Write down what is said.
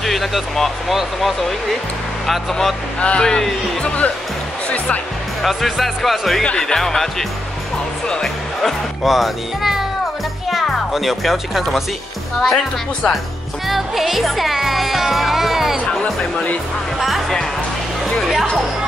去那个什么什么什么首映礼啊？怎么对？是不是 Suicide？啊，Suicide Squad 首映礼，等下我们要去。好色嘞！哇，你。我们的票。哦，你有票去看什么戏？ Train to Busan。陪伞。长乐 Family。啊？不要红。